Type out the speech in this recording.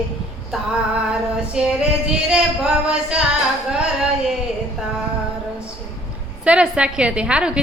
તારશે રે જીરે ભવસાગર એ તારશે. સરસ સાખી હતી, સારું.